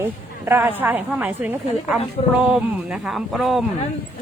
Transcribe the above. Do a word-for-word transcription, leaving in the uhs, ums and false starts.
ราชาแห่งผ้าไหมสุรินทร์ก็คืออัมปรมนะคะอัมปรม